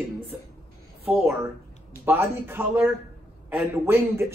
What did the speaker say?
For body color and wing.